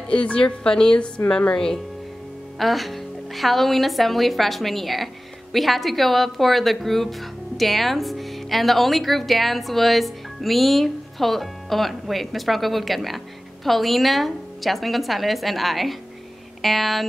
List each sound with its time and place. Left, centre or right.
0.1 s a woman's voice: centre
2.6 s speech: centre